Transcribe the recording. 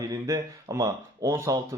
Dahilinde ama ons altın.